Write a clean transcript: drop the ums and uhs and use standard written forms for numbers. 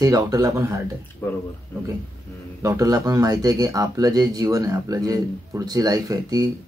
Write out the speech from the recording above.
ते डॉक्टरला पण हार्ट आहे. ओके, डॉक्टरला पण माहिती आहे की आपलं जे जीवन आहे, आपलं जे पुढची लाईफ आहे ती.